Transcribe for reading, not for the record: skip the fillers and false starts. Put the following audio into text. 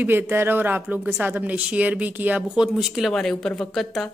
बेहतर है और आप लोगों के साथ हमने शेयर भी किया। बहुत मुश्किल हमारे ऊपर वक्त था।